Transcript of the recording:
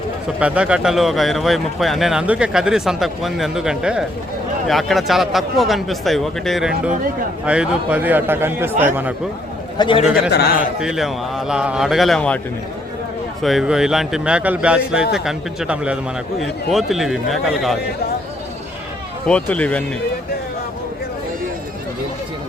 So పెద్ద కట్టలు ఒక 20-30. నేను అందుకే కదిరి సంతకు పోయింది, ఎందుకంటే అక్కడ చాలా తక్కువ కనిపిస్తాయి. 1, 2, 5, 10 అట్టా కనిపిస్తాయి మనకు. అందుకనే మనం తీయలేము, అలా అడగలేము వాటిని. సో ఇదిగో ఇలాంటి మేకల బ్యాచ్లు అయితే కనిపించటం లేదు మనకు. ఇది పోతులు, ఇవి మేకలు కాదు, పోతులు ఇవన్నీ.